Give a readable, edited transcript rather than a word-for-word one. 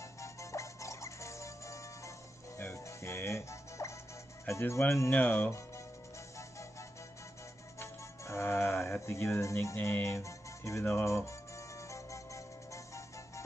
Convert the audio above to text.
Okay. I just want to know. I have to give it a nickname, even though.